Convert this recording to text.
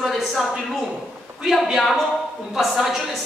Del salto in lungo. Qui abbiamo un passaggio del